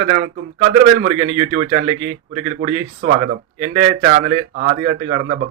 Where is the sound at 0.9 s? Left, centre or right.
Right.